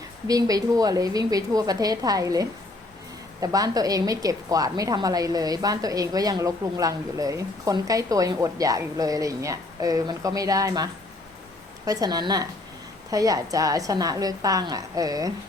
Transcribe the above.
วิ่งไปทั่วเลยวิ่งไปทั่วประเทศไทยเลย แต่บ้านตัวเองไม่เก็บกวาดไม่ทำอะไรเลย บ้านตัวเองก็ยังรกรุงรังอยู่เลย คนใกล้ตัวยังอดอยากอยู่เลยอะไรอย่างเงี้ยเออมันก็ไม่ได้มะ เพราะฉะนั้นน่ะ ถ้าอยากจะชนะเลือกตั้งอ่ะ เออ